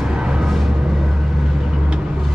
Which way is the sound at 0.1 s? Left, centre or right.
Centre.